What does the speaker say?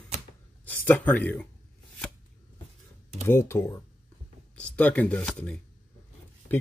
Staryu. Voltorb. Stuck in Destiny.